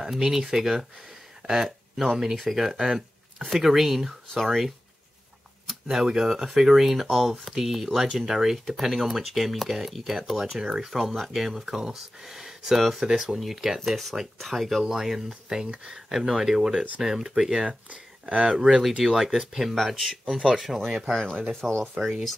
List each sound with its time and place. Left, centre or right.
0.0 s speech: centre
17.6 s speech: right
18.6 s speech: centre
21.5 s speech: centre